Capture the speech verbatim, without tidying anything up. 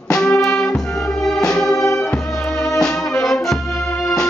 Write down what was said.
(no speech)